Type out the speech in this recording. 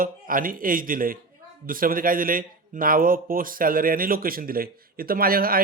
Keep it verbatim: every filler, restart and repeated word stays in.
आणि एज दिलं आहे. दुसऱ्यामध्ये काय दिलं आहे? नावं, पोस्ट, सॅलरी आणि लोकेशन दिलं आहे. इथं माझ्या.